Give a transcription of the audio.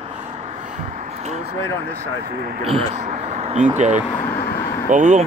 Well, let's wait on this side so we don't get arrested. Okay. Well, we won't.